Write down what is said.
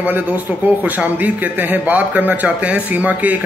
वाले दोस्तों को खुशामदीद कहते हैं। बात करना चाहते हैं सीमा के एक।